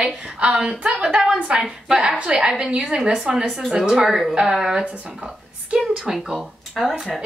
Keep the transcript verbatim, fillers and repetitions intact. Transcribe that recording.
Um, that, that one's fine. But yeah. Actually, I've been using this one. This is a Ooh. Tarte, uh, what's this one called? Skin Twinkle. I like it.